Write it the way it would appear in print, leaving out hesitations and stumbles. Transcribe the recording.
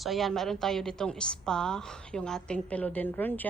So ayan, mayroon tayo ditong spa, yung ating philodendron dyan.